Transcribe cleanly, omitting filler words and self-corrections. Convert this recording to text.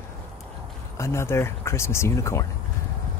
Another Christmas unicorn.